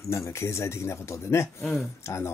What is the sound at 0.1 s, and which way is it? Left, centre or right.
Speech, left.